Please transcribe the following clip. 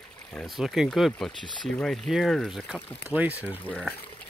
And it's looking good, but you see right here, there's a couple places where